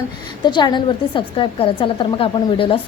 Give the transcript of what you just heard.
तर चॅनलवरती सबस्क्राईब करा. चला तर मग आपण व्हिडिओला.